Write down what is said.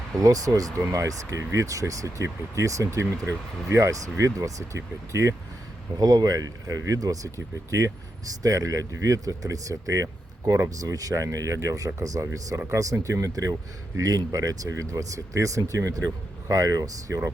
Лосось дунайський від 65 см, в'язь від 25, головель від 25, стерлядь від 30, короп звичайний, як я вже казав, від 40 см, лінь береться від 20 см, харіус.